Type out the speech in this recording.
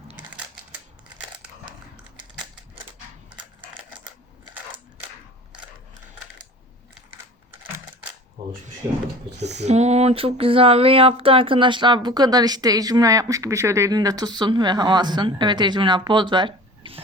Alışmış ya patı patı yapıyor. Oo, çok güzel ve yaptı arkadaşlar. Bu kadar işte Ecmila yapmış gibi şöyle elinde tutsun ve hava alsın. Evet Ecmila, poz ver.